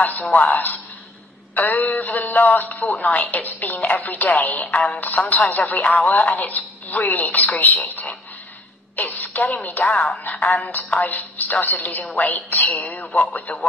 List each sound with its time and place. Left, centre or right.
0.0 s speech: left